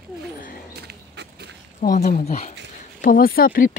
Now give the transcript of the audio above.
Вон там, да. Полоса препятствий.